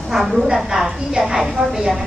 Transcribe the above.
ความรู้ต่างๆ ที่จะถ่ายทอดไปยัง